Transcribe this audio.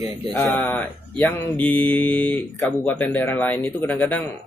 Yang di kabupaten daerah lain itu kadang-kadang.